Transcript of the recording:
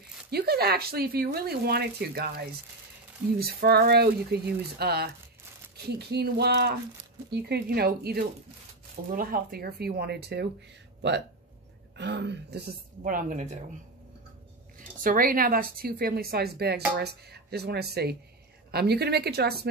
You could actually, if you really wanted to, guys, use farro. You could use quinoa. You could, you know, eat a little healthier if you wanted to. But this is what I'm going to do. So right now, that's 2 family-sized bags of rice. I just want to see. You can make adjustments.